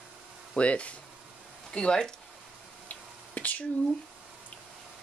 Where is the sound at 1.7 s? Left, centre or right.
Centre.